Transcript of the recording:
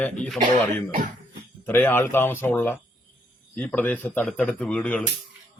ഈ സംഭവം അറിയുന്നത്. ഇത്രയും ആൾ താമസമുള്ള ഈ പ്രദേശത്ത് അടുത്തടുത്ത് വീടുകൾ.